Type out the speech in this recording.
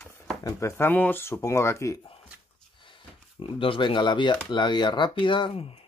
Empezamos, supongo que aquí nos venga la guía rápida.